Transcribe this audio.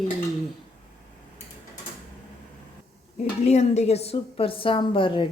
ಇಡ್ಲಿಯೊಂದಿಗೆ super sambar.